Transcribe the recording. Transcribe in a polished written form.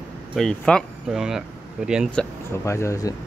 可以放，不用了，有点整，手拍摄是。